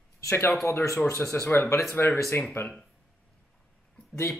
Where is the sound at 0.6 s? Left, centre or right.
Left.